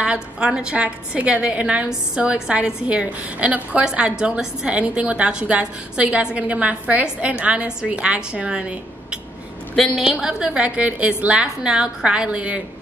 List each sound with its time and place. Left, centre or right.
0.0 s a woman's voice: centre